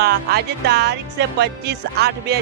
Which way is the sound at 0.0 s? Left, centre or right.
Right.